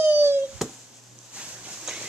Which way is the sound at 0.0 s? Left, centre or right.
Right.